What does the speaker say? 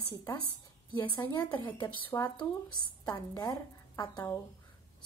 Biasanya terhadap suatu standar atau.